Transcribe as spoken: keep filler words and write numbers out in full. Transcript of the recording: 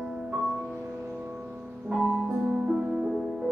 (no speech)